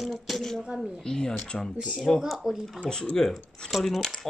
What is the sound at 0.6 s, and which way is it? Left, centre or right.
Speech, right.